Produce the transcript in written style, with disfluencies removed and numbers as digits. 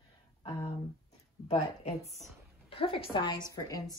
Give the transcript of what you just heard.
But it's perfect size for